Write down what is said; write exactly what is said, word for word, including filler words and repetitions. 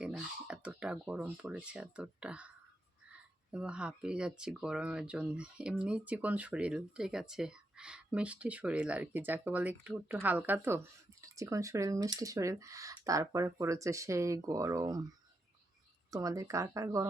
না, এতটা গরম পড়েছে, এতটা, এবং হাঁপিয়ে যাচ্ছি গরমের জন্যে। এমনিই চিকন শরীর, ঠিক আছে, মিষ্টি শরীর আর কি, যাকে বলে একটু একটু হালকা তো, চিকন শরীর, মিষ্টি শরীর, তারপরে পড়েছে সেই গরম। তোমাদের কার কার গরম?